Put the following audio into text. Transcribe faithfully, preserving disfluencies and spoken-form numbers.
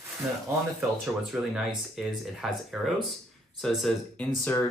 And then on the filter, what's really nice is it has arrows. So it says insert.